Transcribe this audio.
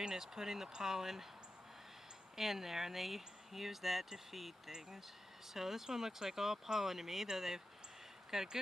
Is putting the pollen in there, and they use that to feed things. So this one looks like all pollen to me, though they've got a good